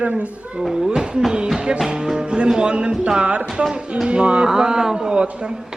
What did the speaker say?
Тірамісу, снікерс з лимонним тартом і панакота.